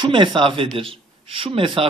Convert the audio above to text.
Şu mesafedir. Şu mesafe.